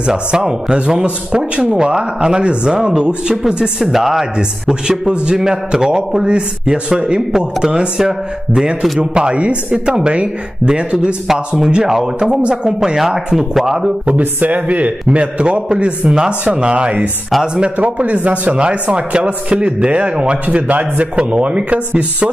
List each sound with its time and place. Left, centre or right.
0.0 s a man's voice: right
3.8 s a man's voice: centre
9.0 s a man's voice: right
14.2 s speech: right
15.0 s a man's voice: right
16.1 s a man's voice: centre; by 21.1 s right
21.2 s speech: right